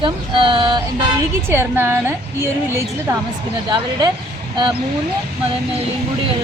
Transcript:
എന്താ ഇഴുകി ചേർന്നാണ് ഈ ഒരു വില്ലേജിൽ താമസിക്കുന്നത്. അവരുടെ മൂന്ന് മതങ്ങളിലെയും കൂടിയുള്ള.